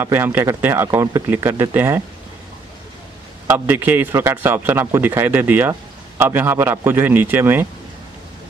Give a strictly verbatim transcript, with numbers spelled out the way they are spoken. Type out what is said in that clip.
पे हम क्या करते हैं, अकाउंट पे क्लिक कर देते हैं। अब देखिए इस प्रकार से ऑप्शन आपको दिखाई दे दिया। अब यहाँ पर आपको जो है नीचे में।